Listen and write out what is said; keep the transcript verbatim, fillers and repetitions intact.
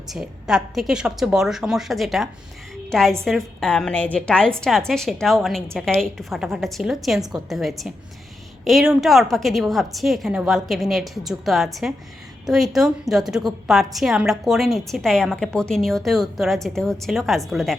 তার থেকে সবচেয়ে বড় সমস্যা যেটা, টাইলসের মানে যে টাইলসটা আছে সেটাও অনেক জায়গায় একটু ফাটা ফাটা ছিল, চেঞ্জ করতে হয়েছে। এই রুমটা অর্পাকে দিব ভাবছি, এখানে ওয়াল ক্যাবিনেট যুক্ত আছে। তো এই তো যতটুকু পারছি আমরা করে নিচ্ছি, তাই আমাকে প্রতিনিয়তই উত্তরা যেতে হচ্ছিল কাজগুলো দেখা।